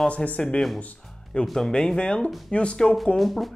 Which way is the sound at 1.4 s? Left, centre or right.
Centre.